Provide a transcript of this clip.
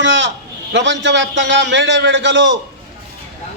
ప్రపంచవ్యాప్తంగా మేడే వేడుకలు.